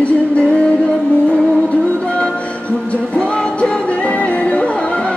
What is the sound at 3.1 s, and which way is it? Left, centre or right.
Music, left.